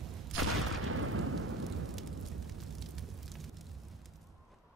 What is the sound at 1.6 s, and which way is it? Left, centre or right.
Fire, centre.